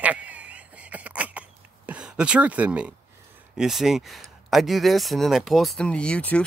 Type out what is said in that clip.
The truth in me. You see, I do this and then I post them to YouTube.